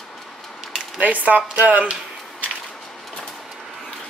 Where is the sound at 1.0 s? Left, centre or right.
Right.